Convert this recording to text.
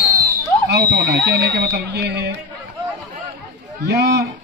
Out होना है। कहने का मतलब ये है या।